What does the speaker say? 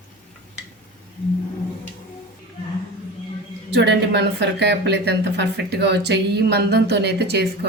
చూడండి, మన సొరకాయ అప్పలు అయితే ఎంత పర్ఫెక్ట్గా వచ్చాయి. ఈ మందంతోనైతే చేసుకో.